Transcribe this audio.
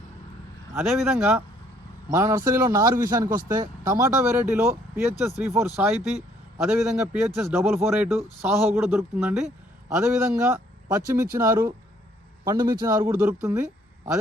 అదేవిధంగా మన నర్సరీలో నారు విషయానికి వస్తే టమాటా వెరైటీలో PHS 34 Sahithi, అదేవిధంగా PHS 448 Saaho కూడా దొరుకుతుందండి. అదేవిధంగా పచ్చిమిర్చి నారు, పండుమిర్చి నారు కూడా దొరుకుతుంది.